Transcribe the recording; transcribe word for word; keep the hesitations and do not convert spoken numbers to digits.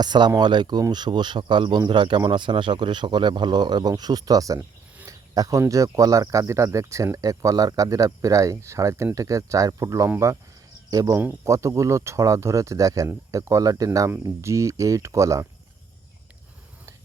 আসসালামু আলাইকুম, শুভ সকাল বন্ধুরা, কেমন আছেন? আশা করি সকলে ভালো এবং সুস্থ আছেন। এখন যে কলার কাঁদিটা দেখছেন, এ কলার কাঁদিটা প্রায় সাড়ে তিন থেকে চার ফুট লম্বা এবং কতগুলো ছড়া ধরেছে দেখেন। এ কলাটির নাম জি এইট কলা।